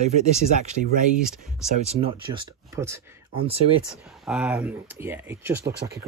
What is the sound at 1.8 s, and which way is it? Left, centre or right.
Speech, centre.